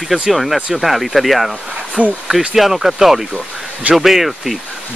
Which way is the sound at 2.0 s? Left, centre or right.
Right.